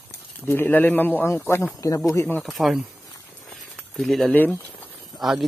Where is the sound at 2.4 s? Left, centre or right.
Centre.